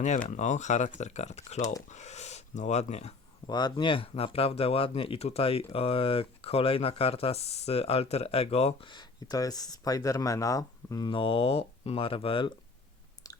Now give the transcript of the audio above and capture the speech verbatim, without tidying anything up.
Nie wiem, no, character card, Claw. No ładnie, ładnie, naprawdę ładnie. I tutaj e, kolejna karta z Alter Ego i to jest Spidermana. No, Marvel.